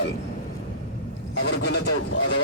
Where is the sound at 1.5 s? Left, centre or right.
Left.